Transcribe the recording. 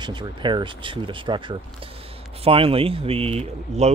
Repairs to the structure. Finally, the low